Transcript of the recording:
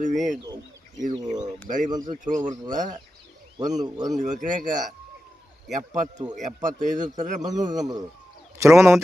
ಇದು ಬೆಳೆ ಬಂತು ಚಲೋ ಬರ್ತದೆ. ಒಂದು ಒಂದು ಎಕರೆಗೆ 70-75 ಥರ ಬಂದದ ನಮ್ಮದು. ಚಲೋ ಬಂದವ.